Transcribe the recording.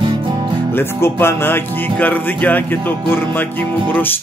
Λευκό πανάκι η καρδιά και το κορμάκι μου μπροστά.